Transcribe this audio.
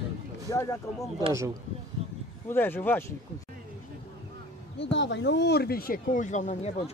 Uderzył. Uderzył, właśnie, kuźwa. Nie dawaj, no urwij się, kuźwa, no nie bądź.